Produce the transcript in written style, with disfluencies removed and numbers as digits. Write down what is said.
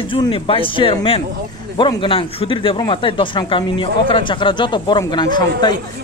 June ni vice chairman borom gwnang Sudhir Debbarma tai Dosram kamini okra chakra joto borom gwnang song tai.